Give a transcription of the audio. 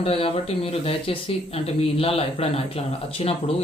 ఉంటుంది కాబట్టి మీరు దయచేసి అంటే మీ ఇళ్ళల్లో ఎప్పుడైనా ఇట్లా వచ్చినప్పుడు.